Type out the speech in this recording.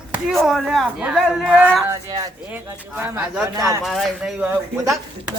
જીઓ લે, આ લે. એ ગટુભા આ તમારા નહીં હોય બધા.